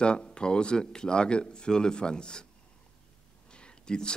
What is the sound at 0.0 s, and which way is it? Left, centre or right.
A man's voice, centre.